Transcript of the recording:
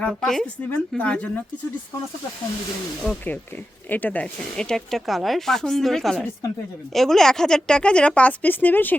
5 piece নেবেন তার জন্য কিছু ডিসকাউন্ট আছে, প্লাস ফোন দিয়ে নেবেন। ওকে ওকে, এটা দেখেন, এটা একটা কালার, সুন্দর কালার। ডিসকাউন্ট পেয়ে যাবেন। এগুলো 1000 টাকা, যারা 5 পিস নেবেন।